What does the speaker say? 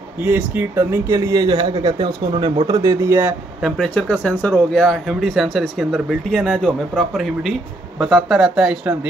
ये इसकी टर्निंग के लिए जो है क्या कहते हैं उसको उन्होंने मोटर दे दी है। टेम्परेचर का सेंसर हो गया, ह्यूमिडिटी सेंसर इसके अंदर बिल्ट इन है जो हमें प्रॉपर ह्यूमिडिटी बताता रहता है। इस टाइम।